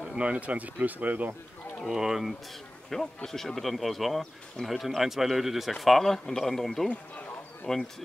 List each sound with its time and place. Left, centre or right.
0.1 s speech: right
1.9 s speech: centre
2.9 s a man's voice: centre